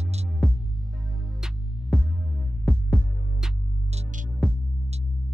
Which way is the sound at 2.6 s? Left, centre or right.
Centre.